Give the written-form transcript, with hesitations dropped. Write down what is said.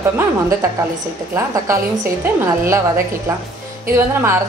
அப்புறமா நம்ம வந்து தக்காளி சேர்த்துக்கலாம். தக்காளியும் சேர்த்து நம்ம நல்லா வதக்கிக்கலாம். இது வந்து நம்ம